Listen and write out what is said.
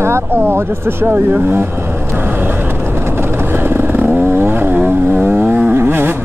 At all, just to show you.